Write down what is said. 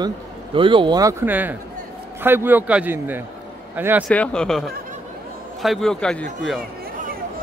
여기가 워낙 크네. 8구역까지 있네. 안녕하세요. 8구역까지 있고요.